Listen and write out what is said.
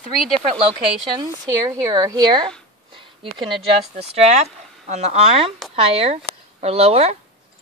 Three different locations, here, here, or here. You can adjust the strap on the arm, higher or lower.